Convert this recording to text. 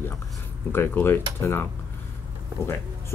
样。OK，各位，这样 OK。